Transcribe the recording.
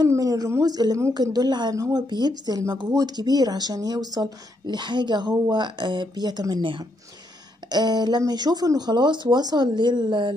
من الرموز اللي ممكن تدل على ان هو بيبذل مجهود كبير عشان يوصل لحاجة هو بيتمناها. لما يشوف انه خلاص وصل.